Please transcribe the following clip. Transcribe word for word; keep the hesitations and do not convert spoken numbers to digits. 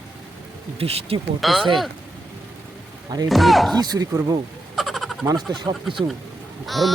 বৃষ্টি পড়তেছে, আর এই দিনে কি চুরি করব? মানুষ তো সব কিছু ঘর।